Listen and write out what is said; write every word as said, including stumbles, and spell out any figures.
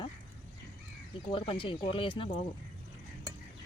ఈ కూరకు పనిచేయవు, కూరలో వేసినా బాగు.